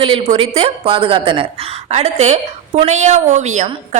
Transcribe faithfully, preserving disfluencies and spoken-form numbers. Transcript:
பொறித்து பாதுகாத்தனர். அடுத்து புனையா ஓவியம்.